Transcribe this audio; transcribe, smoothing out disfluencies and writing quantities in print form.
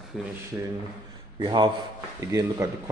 Finishing. We have, again, look at the